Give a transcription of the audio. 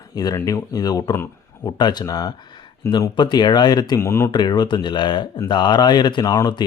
இது ரெண்டையும் இதை விட்டுறணும். விட்டாச்சுன்னா இந்த 37,375இல் இந்த 6,400.